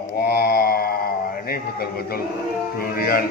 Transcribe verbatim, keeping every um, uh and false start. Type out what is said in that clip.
Wah, ini betul-betul durian.